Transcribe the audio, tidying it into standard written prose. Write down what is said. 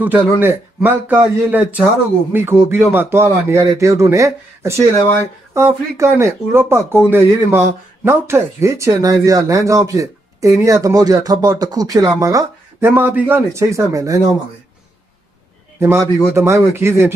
ထူထပ်လွန်းတဲ့မက်ကာရေလက်ကြားတို့ကိုမှီခိုပြီးတော့မှတွာလာနေရတဲ့တရုတ်တို့နဲ့အရှေ့အလယ်ပိုင်းအာဖရိကနဲ့ဥရောပကုန်သွယ်ရေးတွေမှာနောက်ထပ်ရွေးချယ်နိုင်စရာလမ်းကြောင်းဖြစ်အိန္ဒိယသမုဒ္ဒရာထွက်ပေါက်တစ်ခုဖြစ်လာမှာကမြန်မာပြည်ကနေချိတ်ဆက်မဲ့လမ်းကြောင်းပါပဲ။မြန်မာပြည်ကိုတမိုင်းဝင်ခီးစဉ်။